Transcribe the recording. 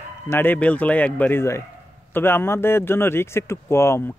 নাড়ে বেলতলায় একবারই যায়। তবে আমাদের জন্য রিস্ক একটু কম।